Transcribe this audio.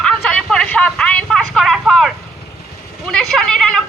আঞ্চলিক পরিষদ আইন পাশ করার পর 1999।